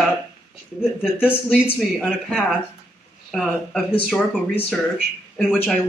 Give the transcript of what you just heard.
That this leads me on a path of historical research in which I